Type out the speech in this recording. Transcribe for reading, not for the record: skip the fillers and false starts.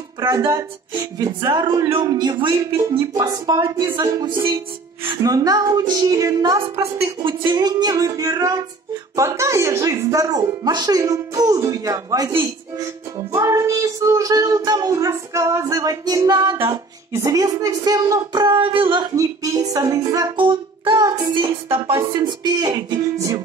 Продать, ведь за рулем не выпить, не поспать, не закусить. Но научили нас простых путей не выбирать. Пока я жив-здоров, машину буду я водить. Кто в армии служил, тому рассказывать не надо. Известный всем, но в правилах не писанный закон. Таксист опасен спереди.